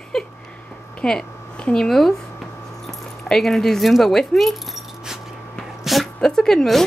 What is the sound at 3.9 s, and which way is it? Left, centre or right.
Speech, centre.